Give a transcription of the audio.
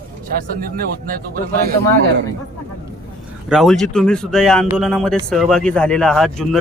शासन निर्णय होत नाही तोपर्यंत माघार नाही. राहुलजी, तुम्ही सुद्धा या आंदोलनामध्ये सहभागी झालेला आहात. जुन्नर.